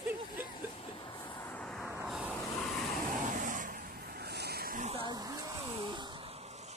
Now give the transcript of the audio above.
Salju.